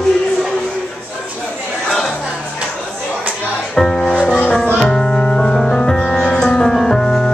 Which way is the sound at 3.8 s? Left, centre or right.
Centre.